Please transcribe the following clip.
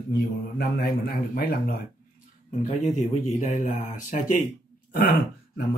Nhiều năm nay mình ăn được mấy lần rồi. Mình có giới thiệu với chị đây là Sachi nằm.